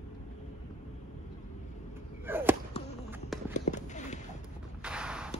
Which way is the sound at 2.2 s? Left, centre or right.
Centre.